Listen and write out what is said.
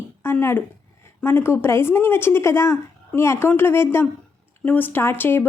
అన్నాడు. మనకు prize money వచ్చింది కదా, నీ అకౌంట్లో వేద్దాం. నువ్వు స్టార్ట్ చేయబో.